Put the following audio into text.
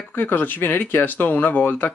Ecco che cosa ci viene richiesto una volta.